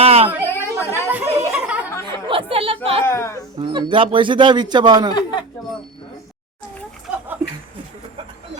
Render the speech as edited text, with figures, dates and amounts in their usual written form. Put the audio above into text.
द्या पैसे द्या 20च्या भावानं.